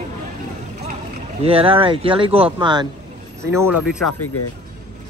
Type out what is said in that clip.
Yeah, that right. Yeah, let go up, man. So you know all of the traffic there.